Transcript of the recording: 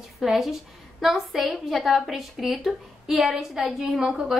Flechas. Não sei, já estava prescrito. E era a entidade de um irmão que eu gosto.